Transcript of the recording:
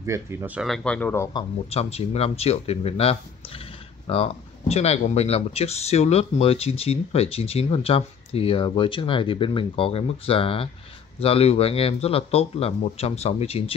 Việt thì nó sẽ loanh quanh đâu đó khoảng 195 triệu tiền Việt Nam. Đó, chiếc này của mình là một chiếc siêu lướt mới 99,99%. Thì với chiếc này thì bên mình có cái mức giá giao lưu với anh em rất là tốt là 169 triệu.